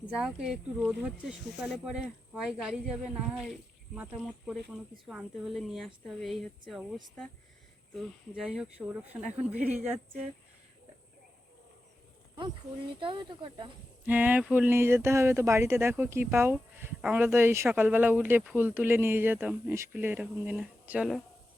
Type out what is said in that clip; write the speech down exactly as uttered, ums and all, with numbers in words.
যা হোক, একটু রোদ হচ্ছে, শুকালে পরে হয় গাড়ি যাবে, না হয় মাথা মোট করে কোনো কিছু আনতে হলে নিয়ে আসতে হবে, এই হচ্ছে অবস্থা। তো যাই হোক, সৌরভ সোনা এখন বেরিয়ে যাচ্ছে। ফুল নিতে হবে তো কটা? হ্যাঁ, ফুল নিয়ে যেতে হবে তো। বাড়িতে দেখো কি পাও। আমরা তো এই সকালবেলা উঠে ফুল তুলে নিয়ে যেতাম স্কুলে এরকম দিনে। চলো।